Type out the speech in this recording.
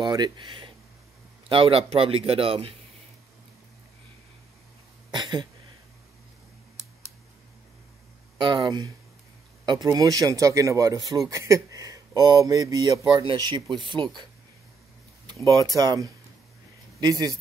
About it, I would have probably got a promotion talking about the Fluke or maybe a partnership with Fluke. But this is